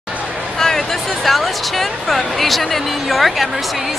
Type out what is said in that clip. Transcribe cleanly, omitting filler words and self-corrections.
Hi, this is Alice Chin from Asian in New York at Mercedes.